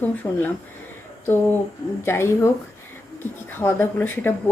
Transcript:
শুনলাম। তো যাই হোক, কী কী খাওয়া দাওয়াগুলো সেটা।